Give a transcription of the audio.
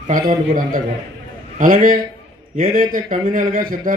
పాతవడ్లపూడి అంతా కూడా. అలాగే ఏదైతే కమ్యూనల్గా సిద్ధార్థ.